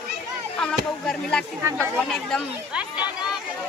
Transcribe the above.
હમણાં બહુ ગરમી લાગતી હતી, ભગવાન એકદમ.